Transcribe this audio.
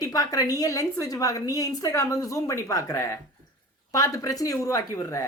பாக்குற, நீயே லென்ஸ் வச்சு பாக்குற, நீயே இன்ஸ்டாகிராம் வந்து ஜூம் பண்ணி பாக்குற, பார்த்து பிரச்சனையை உருவாக்கி விடுற.